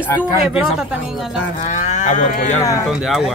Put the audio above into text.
Acá sube, brota también a la... A borbollar un montón de agua.